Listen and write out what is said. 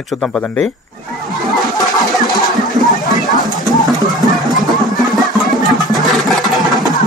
చూద్దాం పదండి.